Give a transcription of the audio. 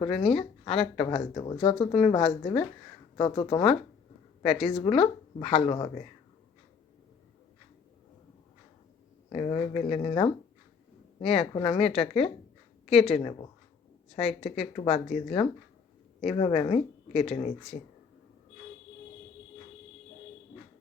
করে নিয়ে আর একটা ভাঁজ দেবো। যত তুমি ভাঁজ দেবে তত তোমার প্যাটিসগুলো ভালো হবে। এভাবে বেলে নিলাম, নিয়ে এখন আমি এটাকে কেটে নেব। সাইড থেকে একটু বাদ দিয়ে দিলাম। এইভাবে আমি কেটে নিচ্ছি।